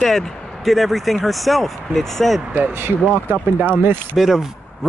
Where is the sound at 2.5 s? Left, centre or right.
Right.